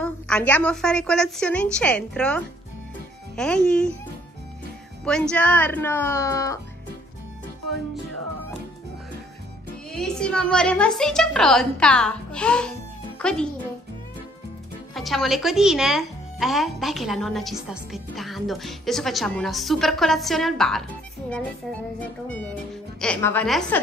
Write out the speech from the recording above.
Andiamo a fare colazione in centro? Ehi! Buongiorno! Buongiorno! Sì, amore, ma sei già pronta? Codine. Facciamo le codine? Dai che la nonna ci sta aspettando. Adesso facciamo una super colazione al bar. Sì, Vanessa sta già dormendo. Ma Vanessa